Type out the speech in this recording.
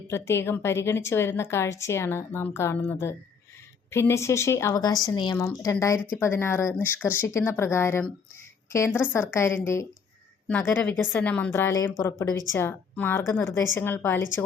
പ്രത്യേകം പരിഗണിച്ചു വരുന്ന കാഴ്ചയാണ് നാം കാണുന്നത്. ഭിന്നശേഷി അവകാശ നിയമം 2016 നിഷ്കർഷിക്കുന്ന പ്രകാരം കേന്ദ്ര സർക്കാരിന്റെ നഗരവികസന മന്ത്രാലയം പുറപ്പെടുവിച്ച മാർഗനിർദ്ദേശങ്ങൾ പാലിച്ചു.